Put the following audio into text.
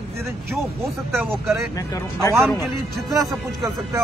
जो हो सकता है वो करे, अवाम के लिए जितना सब कुछ कर सकता है।